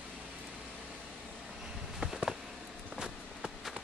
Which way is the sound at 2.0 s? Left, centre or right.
Centre.